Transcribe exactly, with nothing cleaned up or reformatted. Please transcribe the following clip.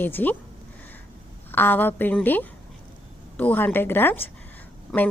KG, ఆవపిండి two hundred grams.